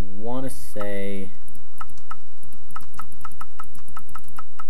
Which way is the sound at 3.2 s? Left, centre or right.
Left.